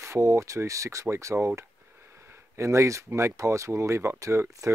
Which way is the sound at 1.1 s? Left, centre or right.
Right.